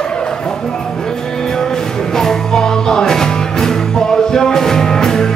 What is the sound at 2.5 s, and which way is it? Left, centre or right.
Music, centre.